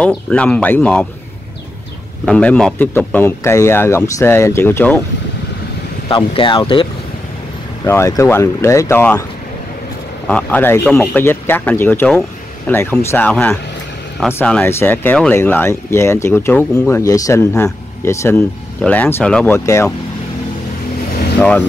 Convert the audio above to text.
571. 571 tiếp tục là một cây gọng C anh chị cô chú, tông cao tiếp. Rồi cái hoành đế to. Ở đây có một cái vết cắt anh chị cô chú, cái này không sao ha. Ở sau này sẽ kéo liền lại về anh chị cô chú cũng vệ sinh ha, vệ sinh cho láng, sau đó bôi keo. Rồi.